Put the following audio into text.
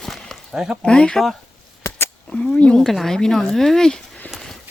ไปครับ ไปครับ โอ้ยยุงกระหลายพี่น้องเอ้ย